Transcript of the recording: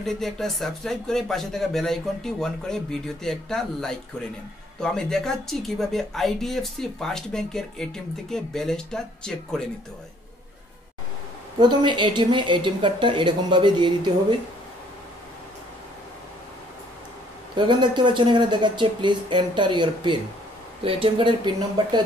চ্যানেলটিতে একটা সাবস্ক্রাইব করে পাশে থাকা বেল আইকনটি অন করে ভিডিওতে একটা লাইক করে নিন। তো আমি দেখাচ্ছি কিভাবে আইডিএফসি ফার্স্ট ব্যাংকের এটিএম থেকে ব্যালেন্সটা চেক করে নিতে হয়। প্রথমে এটিএম কার্ডটা এরকমভাবে দিয়ে দিতে হবে। তো এখানে দেখতে পাচ্ছেন, এখানে দেখাচ্ছে please enter your pin. তো এটিএম কার্ডের পিন নাম্বারটা।